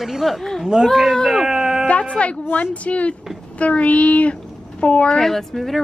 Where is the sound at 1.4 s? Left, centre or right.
Centre.